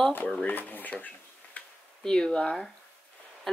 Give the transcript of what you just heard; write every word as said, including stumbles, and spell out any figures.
We're reading the instructions. You are.